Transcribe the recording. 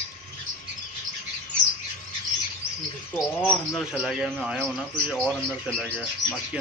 दोस्तों और अंदर चला गया, मैं आया हूँ ना तो ये और अंदर चला गया। बाकी।